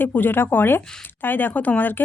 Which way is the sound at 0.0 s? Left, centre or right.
Left.